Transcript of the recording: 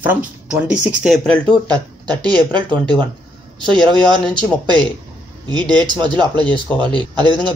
From 26th April to 30 April 21. So 26 నుంచి 30 ఈ dates మధ్యలో అప్లై చేసుకోవాలి. అదేవిధంగా.